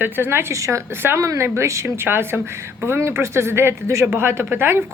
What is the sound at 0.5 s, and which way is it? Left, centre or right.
Speech, right.